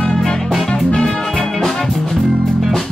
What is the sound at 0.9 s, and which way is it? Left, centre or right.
Music, centre.